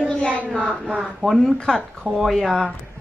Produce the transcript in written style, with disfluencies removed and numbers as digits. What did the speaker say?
Lian mahmah. Hon khat khawi a.